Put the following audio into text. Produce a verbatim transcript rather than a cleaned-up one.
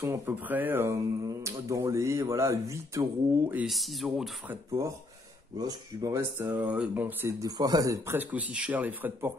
Sont à peu près euh, dans les voilà, huit euros et six euros de frais de port. Voilà, ce qui me reste, euh, bon, c'est des fois presque aussi cher les frais de port.